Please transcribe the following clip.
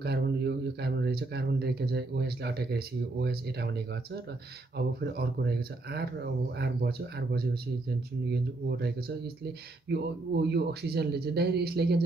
Carbon, यो carbon रहेछ, carbon रहेको चाहिँ ओएचले अट्याक गरेपछि यो ओएच यता आउने गर्छ। र अब फेरि अर्को रहेको छ आर, अब आर बच्यो, आर बचेपछि के भन्छ यो ओ रहेको छ, यसले यो अक्सिजनले चाहिँ डाइरेक्ट यसलाई के भन्छ।